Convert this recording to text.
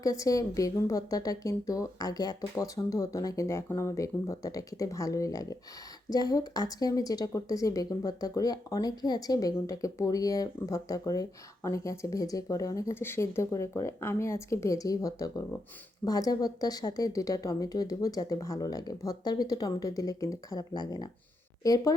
কাছে বেগুন ভর্তাটা কিন্তু আগে এত পছন্দ হতো না, কিন্তু এখন আমার বেগুন ভর্তাটা খেতে ভালোই লাগে। যাই হোক, আজকে আমি যেটা করতেছি বেগুন ভর্তা করি। অনেকে আছে বেগুনটাকে পুড়িয়ে ভর্তা করে, অনেকে আছে ভেজে করে, অনেকে আছে সেদ্ধ করে করে। আমি আজকে ভেজেই ভর্তা করব। ভাজা ভর্তার সাথে দুইটা টমেটো দেবো যাতে ভালো লাগে। ভর্তার ভিতর টমেটো দিলে কিন্তু খারাপ লাগে না। এরপর।